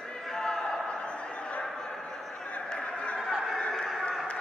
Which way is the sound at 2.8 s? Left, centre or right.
Left.